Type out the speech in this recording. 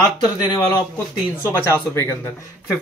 मात्र देने वाला हूँ आपको 350 रुपए के अंदर।